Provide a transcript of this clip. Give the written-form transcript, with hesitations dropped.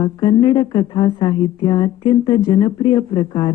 ಕನ್ನಡ ಕಥಾಸಾಹಿತ್ಯ ಅತ್ಯಂತ ಜನಪ್ರಿಯ ಪ್ರಕಾರ.